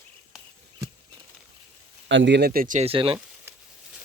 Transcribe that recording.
అందుకనే తెచ్చేసాను.